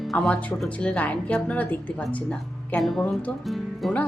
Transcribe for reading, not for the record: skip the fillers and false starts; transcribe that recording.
আমার ছোট ছেলে রায়ানকে আপনারা দেখতে পাচ্ছেন না কেন বলুন তো? ও না।